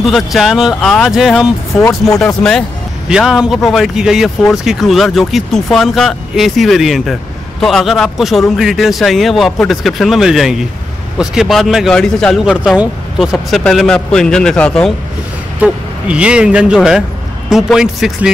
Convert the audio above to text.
To the channel. आज है हम फोर्स मोटर्स में। यहाँ हमको प्रोवाइड की गई है फोर्स की क्रूज़र, जो कि तूफान का एसी वेरिएंट है। तो अगर आपको शोरूम की डिटेल्स चाहिए वो आपको डिस्क्रिप्शन में मिल जाएंगी। उसके बाद मैं गाड़ी से चालू करता हूँ। तो सबसे पहले मैं आपको इंजन दिखाता हूँ। तो ये इंजन जो है 2.6।